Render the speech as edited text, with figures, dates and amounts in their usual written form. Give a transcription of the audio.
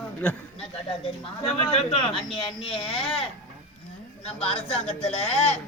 என்ன கேட்டா தெரியுமா? என்ன கேட்டா? அண்ணி அண்ணி, நம்ம அரசாங்கத்துல.